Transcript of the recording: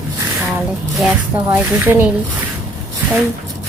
তাহলে গ্যাস তো হয় দুজনেরই, তাই।